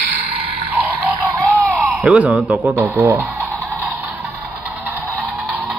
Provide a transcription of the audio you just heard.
哎，为什么抖过抖过？